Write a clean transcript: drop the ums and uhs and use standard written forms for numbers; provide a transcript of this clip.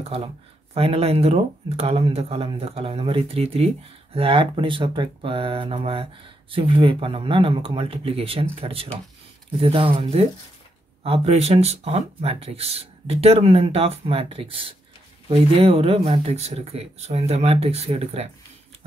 காலம். ஃபைனலாக இந்த ரோ, இந்த காலம், இந்த காலம், இந்த காலம், இந்த மாதிரி 3 3 அதை ஆட் பண்ணி சப்ட்ராக்ட் நம்ம சிம்பிளிஃபை பண்ணோம்னா நமக்கு மல்டிப்ளிகேஷன் கிடச்சிரும். இதுதான் வந்து operations on matrix. Determinant of matrix. இப்போ இதே ஒரு மேட்ரிக்ஸ் இருக்குது. ஸோ இந்த மேட்ரிக்ஸ் எடுக்கிறேன்.